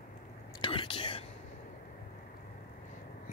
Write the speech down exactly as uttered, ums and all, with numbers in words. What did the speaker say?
Do it again.